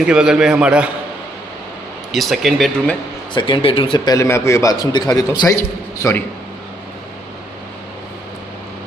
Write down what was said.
के बगल में हमारा ये सेकेंड बेडरूम है। सेकेंड बेडरूम से पहले मैं आपको ये बाथरूम दिखा देता हूँ। Size sorry.